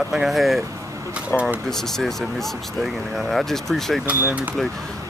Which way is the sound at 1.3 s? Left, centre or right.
Left.